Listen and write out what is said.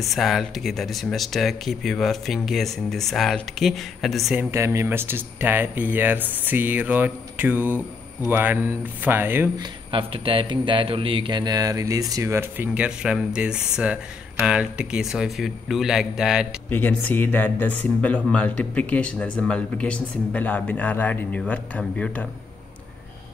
Alt key, that is, you must keep your fingers in this alt key. At the same time, you must type here 0215. After typing that only, you can release your finger from this alt key. So if you do like that, you can see that the symbol of multiplication, that is the multiplication symbol, have been arrived in your computer.